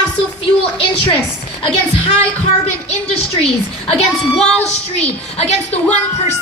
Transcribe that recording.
Fossil fuel interests, against high carbon industries, against Wall Street, against the 1%.